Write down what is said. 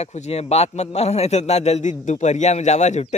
खोजिए, बात मत माना, नहीं तो इतना जल्दी दोपहरिया में जावा झुट्टे।